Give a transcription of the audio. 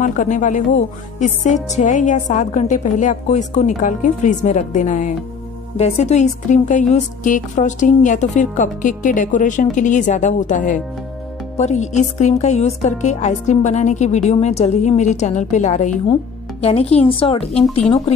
करने वाले हो, इससे 6 या 7 घंटे पहले आपको इसको निकाल के फ्रीज में रख देना है। वैसे तो इस क्रीम का use cake frosting या तो फिर कप केक के डेकोरेशन के लिए ज़्यादा होता है, पर इस क्रीम का यूज़ करके आइसक्रीम बनाने की वीडियो मैं जल्द ही मेरे चैनल पे ला रही हूँ। यानी कि इन शॉर्ट इन तीनों क्रीम।